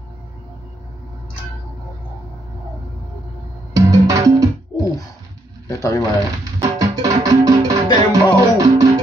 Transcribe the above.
Uf, esta misma es. Dembow.